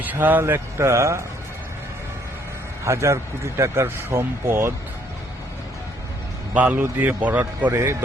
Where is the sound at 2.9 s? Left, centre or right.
Right.